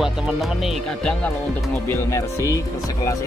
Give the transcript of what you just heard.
Buat teman-teman nih, kadang kalau untuk mobil Mercy sekelas